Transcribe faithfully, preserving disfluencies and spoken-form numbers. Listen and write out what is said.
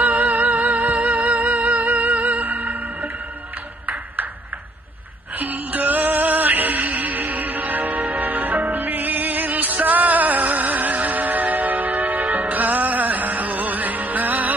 Dahil minsan tayo'y.